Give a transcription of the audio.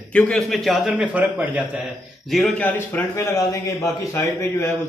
क्योंकि उसमें चादर में फ़र्क पड़ जाता है। 0.40 फ्रंट पे लगा देंगे, बाकी साइड पे जो है वो।